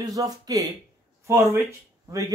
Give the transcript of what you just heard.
Of k for which we